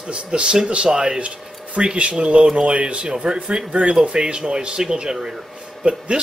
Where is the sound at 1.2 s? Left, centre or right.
Right.